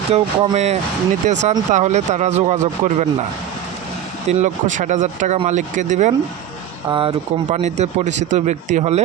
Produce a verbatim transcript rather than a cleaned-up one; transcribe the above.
কেউ কমে নিতে চান, তাহলে তারা যোগাযোগ করবেন না। তিন লক্ষ ষাট হাজার টাকা মালিককে দিবেন, আর কোম্পানিতে পরিচিত ব্যক্তি হলে।